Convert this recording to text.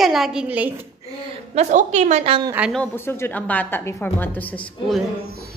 Laging late. Mas okay man ang ano, busog jud ang bata before mo adto sa school.